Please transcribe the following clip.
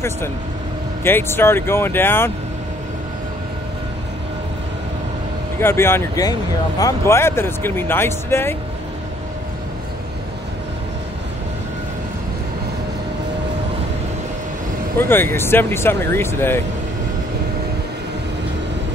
And gates started going down. You got to be on your game here. I'm glad that it's going to be nice today. We're going to get 70-something degrees today.